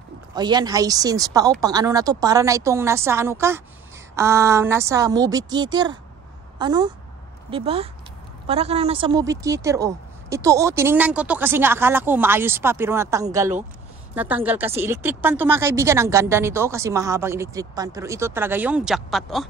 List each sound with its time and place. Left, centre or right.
0.3 s speech: centre